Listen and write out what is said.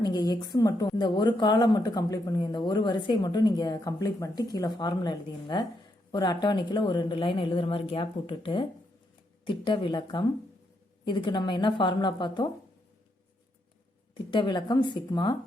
நீங்கள் எக்ஸ் மட்டும் இந்த ஒரு காலம் மட்டும் கம்ப்ளீட் பண்ணுங்க. இந்த ஒரு வரிசையை மட்டும் நீங்கள் கம்ப்ளீட் பண்ணிட்டு கீழே ஃபார்முலா எழுதிருங்க. ஒரு அட்டவணைக்குள்ள ஒரு 2 லைன் எழுதுகிற மாதிரி கேப் விட்டுட்டு திட்ட விலக்கம். இதுக்கு நம்ம என்ன ஃபார்முலா பார்த்தோம்? திட்ட விலக்கம் சிக்மா.